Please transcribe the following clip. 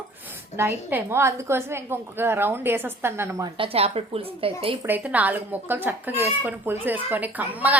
Night time, అందుకోసం ఇంకొక round వేసేస్తాను అనమాట చేపల పులుసు అయితే. ఇప్పుడైతే 4 ముక్కలు చక్కగా వేసుకొని పులుసు వేసుకొని కమ్మగా.